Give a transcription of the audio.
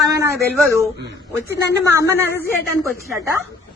ఆమె నాకు తెలియదు. వచ్చిందంటే మా అమ్మని అరెస్ట్ చేయడానికి వచ్చినట్ట.